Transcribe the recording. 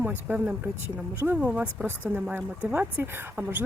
Певним причинам. Можливо, у вас просто немає мотивації, а можливо,